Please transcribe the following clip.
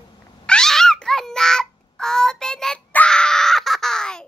I cannot open the door.